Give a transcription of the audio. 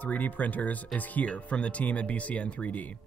3D printers is here from the team at BCN3D.